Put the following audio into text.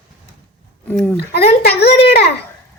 ಅದನ್ನ ತೆಗೆದಿಡ.